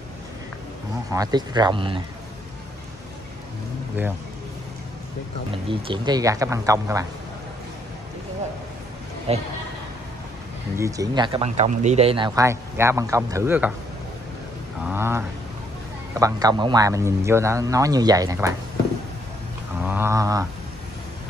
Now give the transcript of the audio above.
Đó, họa tiết rồng nè. Ghê không? Mình di chuyển cái ra cái ban công các bạn. Đây. Mình di chuyển ra cái ban công đi đây nè Khoai, ra ban công thử coi con. Đó. Cái ban công ở ngoài mình nhìn vô nó như vậy nè các bạn. Đó.